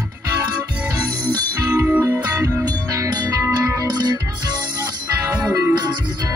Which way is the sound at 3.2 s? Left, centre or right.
Right.